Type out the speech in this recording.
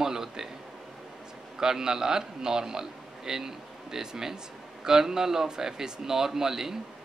होते हैं। Kernel are normal in this means kernel of F is normal in।